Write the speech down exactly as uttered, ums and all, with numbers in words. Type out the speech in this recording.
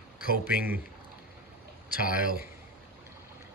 Coping, tile.